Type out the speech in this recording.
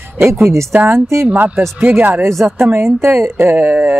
Equidistanti, ma per spiegare esattamente.